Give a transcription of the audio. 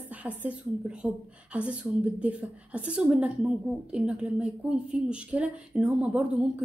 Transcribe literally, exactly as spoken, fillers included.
حسسهم بالحب، حسسهم بالدفء، حسسهم انك موجود، انك لما يكون في مشكلة ان هما برضو ممكن.